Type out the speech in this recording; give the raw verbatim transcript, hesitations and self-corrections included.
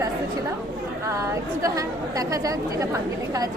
ব্যস্ত ছিলাম। আহ, কিন্তু হ্যাঁ, দেখা যাক, যেটা ভাগ্যে লেখা আছে।